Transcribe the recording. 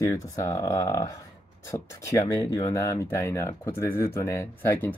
てるとさ、ちょっと気がめいるよな、みたいなことでずっとね、最近。